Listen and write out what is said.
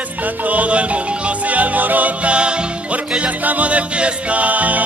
Todo el mundo se alborota porque ya estamos de fiesta.